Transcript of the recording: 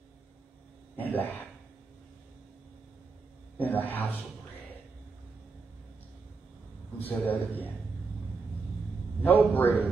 In the house of bread. Let me say that again. No bread.